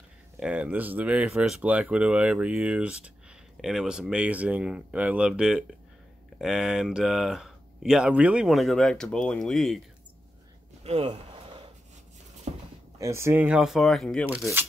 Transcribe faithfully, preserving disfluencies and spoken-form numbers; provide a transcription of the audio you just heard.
And this is the very first Black Widow I ever used, and it was amazing, and I loved it. And, uh, yeah, I really want to go back to Bowling League. Ugh. And seeing how far I can get with it.